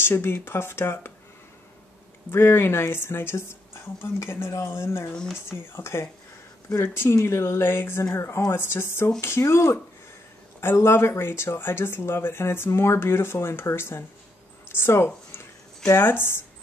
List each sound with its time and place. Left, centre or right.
0.0 s speech: left
2.3 s speech: left